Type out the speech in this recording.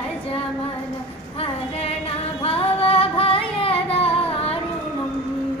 ಜಮನ ಹರಣ ಭವ ಭಯದಾರುಣಂ.